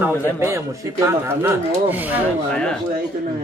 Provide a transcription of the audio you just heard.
Ces peb yuav mus sib pab ntawd na.